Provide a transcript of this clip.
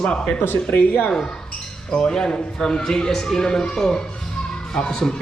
Swap. Ito si Trae Young. O yan, from JSA naman to. Tapos yung